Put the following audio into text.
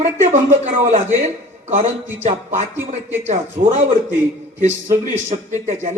पातिव्रत्य भंग करावं लागेल, कारण तिच्या पातिव्रत्याच्या जोरावरती हे सगळी शक्ती त्या.